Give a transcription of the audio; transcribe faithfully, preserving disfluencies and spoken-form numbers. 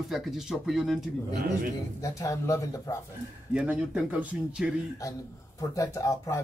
Fekk ci sopp yonent bi. May this be that time loving the Prophet. Yéen nañu tënkal suñ cër yi. And protect our private.